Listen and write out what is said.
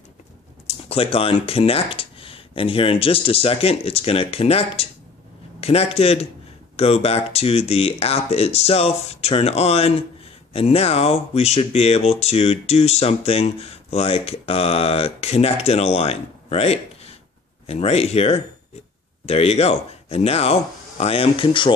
Click on connect, and here in just a second, it's going to connect, connected, go back to the app itself, turn on, and now we should be able to do something like connect and align, right? And right here, there you go. And now I am controlling.